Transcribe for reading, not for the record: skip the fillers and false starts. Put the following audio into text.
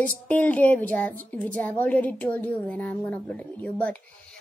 Still there, which I've already told you when I'm gonna upload a video. But